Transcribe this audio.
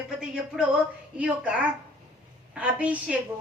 లేకపోతే ఎప్పుడో ఈ యొక్క అబీషగు.